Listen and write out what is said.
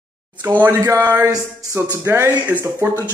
What's going on, you guys? So today is the 4th of